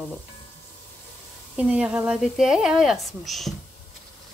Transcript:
Olub. Yenə yağ əlavə edək, ay Asmuş.